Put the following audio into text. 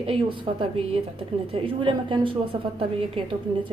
اي وصفه طبيعية تعطيك النتائج، ولا ما كانوش الوصفات الطبيعية كيعطوك النتائج.